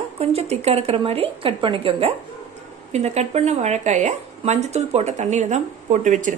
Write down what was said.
கொஞ்சம் திக்காக இருக்கிற மாதிரி கட் பண்ணிக்கோங்க. இந்த கட் பண்ண வாழைக்காயை மஞ்சத்தூள் போட்ட தண்ணியில் தான் போட்டு வச்சிருக்கேன்.